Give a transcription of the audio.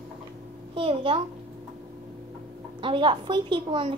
Here we go. And we got 3 people in the